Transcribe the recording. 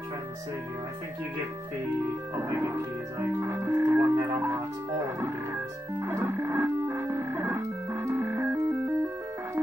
Trying to say here, I think you get the Omega Key, as I call it, the one that unlocks all the doors.